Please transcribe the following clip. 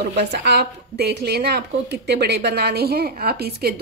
और बस आप देख लेना आपको कितने बड़े बनाने हैं, आप इसके।